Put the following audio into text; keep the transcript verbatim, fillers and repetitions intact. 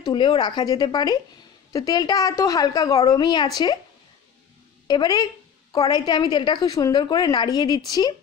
তুলেও রাখা যেতে পারে। তো তেলটা তো হালকা গরমই আছে। এবারে কড়াইতে আমি তেলটা খুব সুন্দর করে নাড়িয়ে দিচ্ছি।